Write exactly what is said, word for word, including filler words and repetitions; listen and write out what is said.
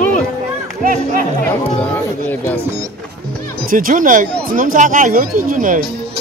Ti Junior, ti nom sa ka yo ti Junior.